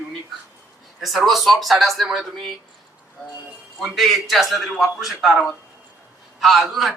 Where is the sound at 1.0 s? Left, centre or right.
Centre.